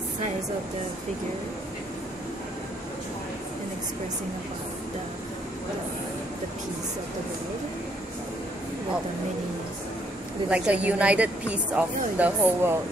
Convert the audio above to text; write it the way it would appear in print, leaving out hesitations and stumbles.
Size of the figure and expressing about the peace of the world with the many Like a united peace of the whole world.